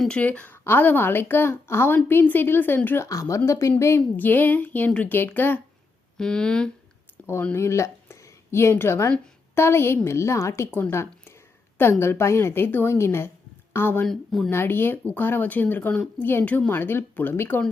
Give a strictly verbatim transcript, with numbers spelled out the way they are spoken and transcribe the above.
என்று ஆதவ அழைக்க அவன் பின் சீட்டில் சென்று அமர்ந்த பின்பே ஏன் என்று கேட்க, ம் ஒன்றும் இல்லை என்றவன் தலையை மெல்ல ஆட்டிக்கொண்டான். தங்கள் பயணத்தை துவங்கினர். அவன் முன்னாடியே உட்கார வச்சிருந்திருக்கணும் என்று மனதில் புலம்பிக் கொண்டான்.